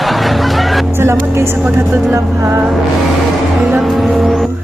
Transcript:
Salamat kay sa paghatod, love, ha. I love you.